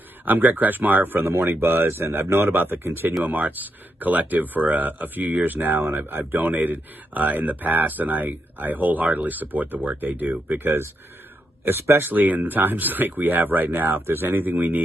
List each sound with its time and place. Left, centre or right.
0.2 s speech: right
1.9 s speech: right
11.8 s speech: right
12.1 s speech: right